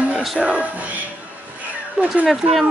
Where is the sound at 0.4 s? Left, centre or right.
Right.